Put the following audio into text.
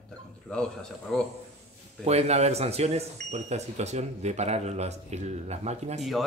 Está controlado, ya se apagó. ¿Pueden haber sanciones por esta situación de parar las máquinas? Y ahora